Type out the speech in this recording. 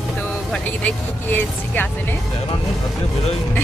তো ঘরে গিয়ে দেখি কি এসছে কি আসেনি।